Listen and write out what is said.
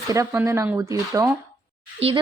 Syrup வந்து நாங்கள் ஊற்றி விட்டோம். இது.